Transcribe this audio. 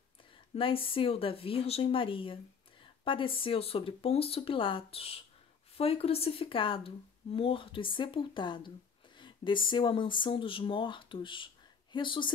Nasceu da Virgem Maria, padeceu sobre Pôncio Pilatos, foi crucificado, morto e sepultado. Desceu à mansão dos mortos, ressuscitou.